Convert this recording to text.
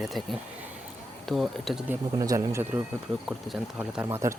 থাকে। তো এটা যদি আপনি কোনো জালিম শত্রুর উপর প্রয়োগ করতে চান, তাহলে তার মাথার।